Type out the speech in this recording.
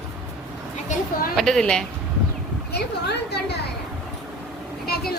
അച്ഛൻ ഫോൺ പറ്റത്തില്ലേ? അച്ഛൻ ഫോൺ എടുത്തോണ്ട് വരാം. എന്നിട്ട് അച്ഛൻ.